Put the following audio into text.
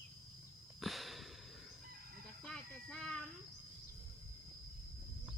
มันจะจ่ายแต่ซ้ำ